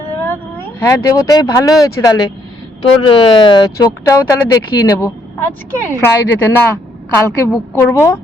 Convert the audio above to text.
হ্যাঁ দেবো, তাই ভালো হয়েছে। তাহলে তোর চোখটাও তাহলে দেখিয়ে নেবো। আজকে ফ্রাইডেতে না, কালকে বুক করব।